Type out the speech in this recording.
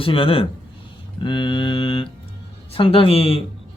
보시면은 상당히